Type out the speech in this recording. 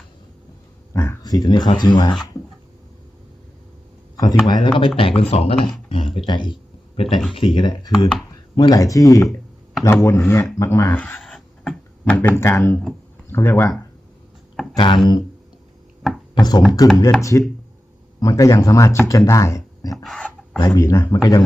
สี่ตัวนี้เขาทิ้งไว้ แล้วก็ไปแตกเป็นสองก็ได้ไปแตกอีกสี่ก็ได้คือเมื่อไหร่ที่เราวนอย่างเงี้ยมากๆมันเป็นการเขาเรียกว่าการ ผสมกึ่งเลือดชิด มันก็ยังสามารถชิดกันได้เนี่ย หลายบีนะมันก็ยัง